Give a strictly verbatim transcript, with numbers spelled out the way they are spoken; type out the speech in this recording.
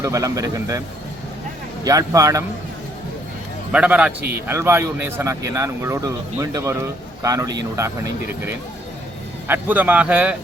வலம் பெறுகின்ற யாழ்ப்பாணம் வடமராட்சி அல்வாயூர் நேசனாகிய நான் உங்களோடு மீண்டும் ஒரு காணொளியினூடாக இணைந்திருக்கிறேன். அற்புதமாக.